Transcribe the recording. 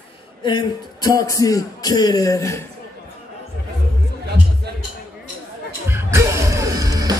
Intoxicated.